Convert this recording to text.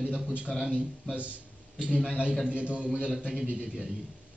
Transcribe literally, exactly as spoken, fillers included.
अभी तक कुछ करा नहीं, बस इतनी महंगाई कर दी है, तो मुझे लगता है कि बीजेपी आएगी।